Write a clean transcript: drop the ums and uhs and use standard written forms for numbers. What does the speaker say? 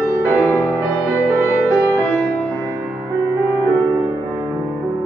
(no speech)